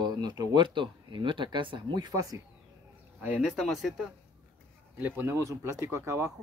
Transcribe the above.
Nuestro huerto en nuestra casa, muy fácil. En esta maceta le ponemos un plástico acá abajo.